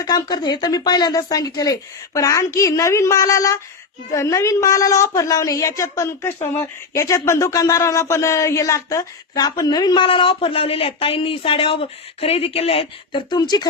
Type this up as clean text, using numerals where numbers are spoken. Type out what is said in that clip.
काम करते हे तर मी पहिल्यांदाच सांगितलेलं आहे. पण आणखी नवीन मालाला ऑफर लावणे याच्यात पण कस्टमर, याच्यात पण दुकानदाराला पण हे लागतं. तर आपण नवीन मालाला ऑफर लावलेले आहेत. ताईंनी साड्या खरेदी केल्या आहेत, तर तुमची.